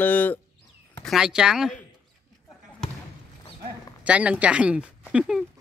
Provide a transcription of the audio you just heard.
លើថ្ងៃចាំងចាញ់នឹងចាញ់។